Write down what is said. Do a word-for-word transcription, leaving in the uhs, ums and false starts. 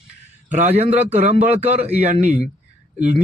राजेंद्र करंबळकर यांनी.